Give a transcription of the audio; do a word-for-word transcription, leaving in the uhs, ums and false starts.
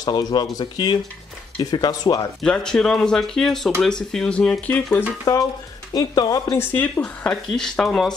Instalar os jogos aqui e ficar suave. Já tiramos aqui, sobrou esse fiozinho aqui, coisa e tal. Então, a princípio, aqui está o nosso